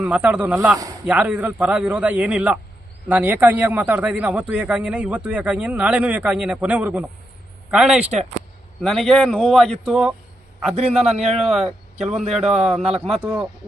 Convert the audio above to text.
ಮಾತಾಡ್ದವನಲ್ಲ. ಯಾರು ಇದ್ರಲ್ಲಿ ಪರ ವಿರೋಧ ಏನಿಲ್ಲ. ನಾನು ಏಕಾಂಗಿಯಾಗಿ ಮಾತಾಡ್ತಾ ಇದ್ದೀನಿ. ಅವತ್ತು ಏಕಾಂಗಿನೇ, ಇವತ್ತು ಏಕಾಂಗಿನೇ, ನಾಳೆನೂ ಏಕಾಂಗಿನೇ, ಕೊನೆವರೆಗೂ. ಕಾರಣ ಇಷ್ಟೇ, ನನಗೆ ನೋವಾಗಿತ್ತು. ಅದರಿಂದ ನಾನು ಹೇಳೋ ಕೆಲವೊಂದು ಎರಡು ನಾಲ್ಕು ಮಾತು.